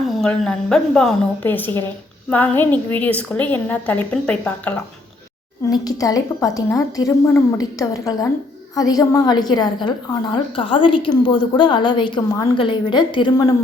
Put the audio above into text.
உங்கள் நண்பன் பானு பேசுகிறேன். வாங்க, இன்றைக்கி வீடியோஸ்குள்ளே என்ன தலைப்புன்னு போய் பார்க்கலாம். இன்றைக்கி தலைப்பு பார்த்திங்கன்னா, திருமணம் முடித்தவர்கள் தான் அதிகமாக அழுகிறார்கள். ஆனால் காதலிக்கும் போது கூட அழ வைக்கும் ஆண்களை விட திருமணம்.